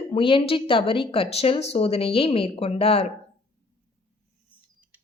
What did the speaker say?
முயன்று தவறி கற்றல் சோதனையை மேற்கொண்டார்.